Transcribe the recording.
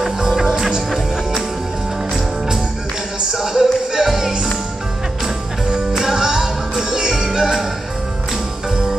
Then I saw her face. Now I'm a believer.